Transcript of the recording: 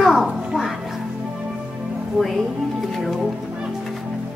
造化的回流。